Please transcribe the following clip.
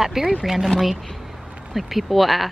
Very randomly, like people will ask.